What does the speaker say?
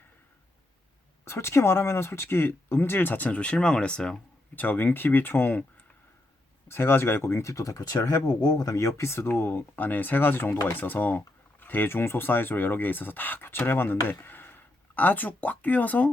솔직히 말하면 솔직히 음질 자체는 좀 실망을 했어요. 제가 wingtip이 총 세 가지가 있고 wingtip도 다 교체를 해보고 그다음에 earpiece도 안에 세 가지 정도가 있어서 대중소 사이즈로 여러 개 있어서 다 교체를 해봤는데 아주 꽉 끼어서.